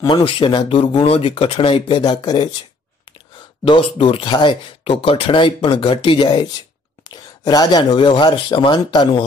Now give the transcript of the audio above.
મનુષ્યના દુર્ગુણો જ કઠણાઈ પેદા કરે છે. દોષ દૂર થાય તો કઠણાઈ પણ ઘટી જાય છે. રાજાનો વ્યવહાર સમાનતાનો.